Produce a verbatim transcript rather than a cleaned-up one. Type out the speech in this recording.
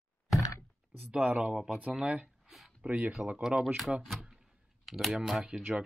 Здорово, пацани. Приїхала коробочка до Yamaha Jog.